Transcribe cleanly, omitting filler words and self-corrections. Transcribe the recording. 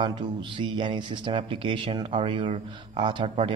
Want to see any system application or your third-party.